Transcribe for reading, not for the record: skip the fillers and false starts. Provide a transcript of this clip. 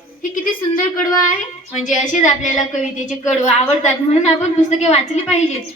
हे किती सुंदर कडवं आहे. म्हणजे असेच आपल्याला कवितेचे कडवं आवडतात, म्हणून आपण पुस्तके वाचली पाहिजेत.